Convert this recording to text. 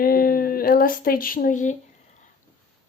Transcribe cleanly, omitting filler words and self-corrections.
еластичної.